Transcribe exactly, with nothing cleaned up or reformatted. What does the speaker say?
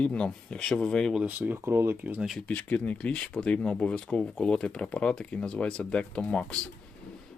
Потрібно, якщо ви виявили своїх кроликів, значить, підшкірний кліщ, потрібно обов'язково вколоти препарат, який називається Дектомакс.